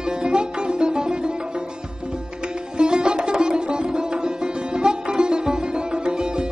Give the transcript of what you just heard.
(no speech)